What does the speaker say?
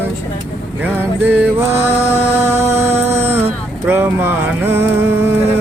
ज्ञानदेवा प्रमाण.